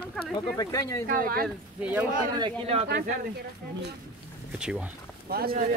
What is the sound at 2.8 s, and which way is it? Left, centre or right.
Speech, right.